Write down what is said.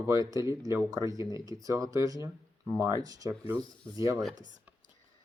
Покровителі для України, які цього тижня мають ще плюс з'явитись.